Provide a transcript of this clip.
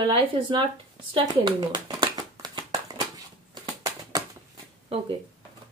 Life is not stuck anymore. Okay.